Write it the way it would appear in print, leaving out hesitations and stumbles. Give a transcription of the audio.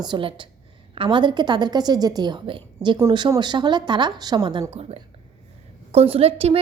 Consulate. আমাদেরকে তাদের কাছে যেতেই হবে, যে কোনো সমস্যা হলে তারা সমাধান করবেন। কনসুলেট টিমের।